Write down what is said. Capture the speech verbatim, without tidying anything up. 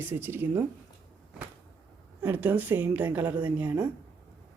വെച്ചിരിക്കുന്നു. അടുത്തത് same time colour തന്നെയാണ്.